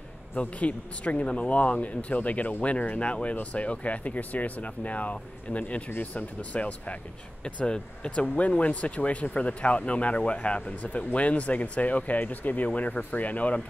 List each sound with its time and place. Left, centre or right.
0.4 s speech: left